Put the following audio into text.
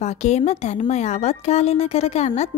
වගේම දැනුම යාවත්කාලීන කරගන්නත්.